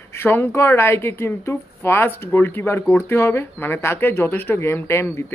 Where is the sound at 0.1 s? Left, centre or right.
Left.